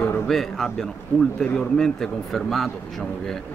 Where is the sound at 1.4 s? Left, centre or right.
Left.